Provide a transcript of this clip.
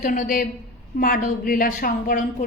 Chaitanyadev মানবলীলা সংবরণ।